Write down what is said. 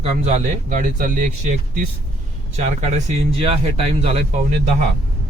काम झाले. गाडी चालली 131, चार काड्या सीएनजी आहे. टाइम झालाय 9:45.